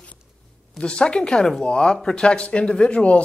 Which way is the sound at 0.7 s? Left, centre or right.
Left.